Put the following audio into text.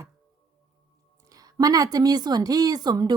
มันอาจจะมีส่วนที่สมดุ